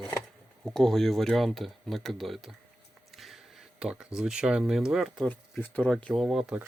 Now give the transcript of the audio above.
У кого є варіанти, накидайте. Так, звичайний інвертор 1,5 кВт.